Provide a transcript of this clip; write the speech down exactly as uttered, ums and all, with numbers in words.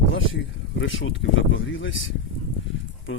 Наші решотки вже прогрілись.